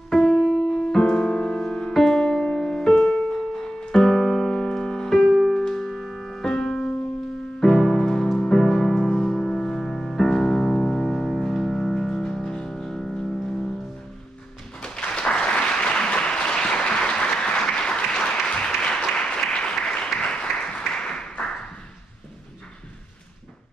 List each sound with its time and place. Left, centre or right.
0.1 s music: centre
5.2 s music: centre
5.6 s music: centre
13.0 s music: centre
14.8 s applause: left